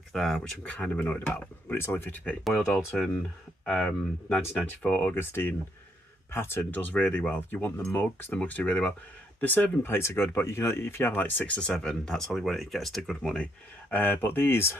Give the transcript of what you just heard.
There, which I'm kind of annoyed about, but it's only 50p. Royal Doulton 1994 Augustine pattern does really well. You want the mugs do really well. The serving plates are good, but you can, if you have like 6 or 7, that's only when it gets to good money. But these